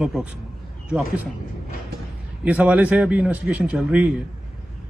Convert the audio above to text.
प्रोक्सीमोन जो आपके सामने है। इस हवाले से अभी इन्वेस्टिगेशन चल रही है।